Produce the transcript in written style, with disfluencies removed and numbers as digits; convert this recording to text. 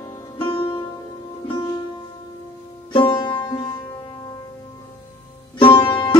(no speech)